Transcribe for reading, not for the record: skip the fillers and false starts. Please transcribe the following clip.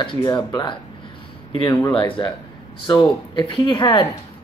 Actually black. He didn't realize that. So if he had